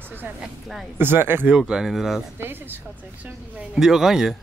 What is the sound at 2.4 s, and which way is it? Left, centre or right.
Speech, right.